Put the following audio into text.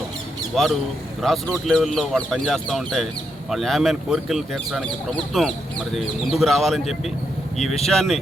వారు grass root లెవెల్లో వాళ్ళు పనిచేస్తూ ఉంటే వాళ్ళ న్యాయమైన కోరికలను తీర్చడానికి ప్రభుత్వం మరి ముందుకు రావాలని చెప్పి ఈ విషయాన్ని.